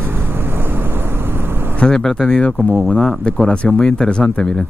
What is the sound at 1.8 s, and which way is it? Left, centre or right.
Speech, centre.